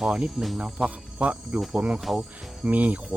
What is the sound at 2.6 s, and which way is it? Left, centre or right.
Speech, right.